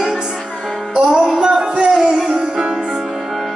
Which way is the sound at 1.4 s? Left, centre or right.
Right.